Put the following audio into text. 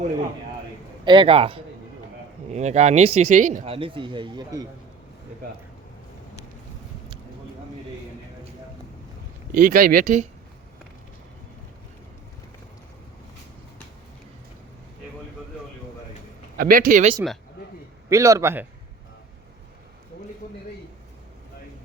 એક આ, એક આ નીસી છે ઈ ને? હા, નીચી છે ઈ એક ઈ. એક આ. ઈ કઈ બેઠી? આ બેઠી વચમાં પિલોર પાસે. ઓલી કોની રહી?